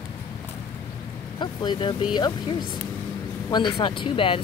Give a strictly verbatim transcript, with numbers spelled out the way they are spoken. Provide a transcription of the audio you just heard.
Hopefully there'll be, oh, here's one that's not too bad.